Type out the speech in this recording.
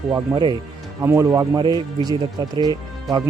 Waghmare, Amol Waghmare, Vijay Dattatray Waghmare.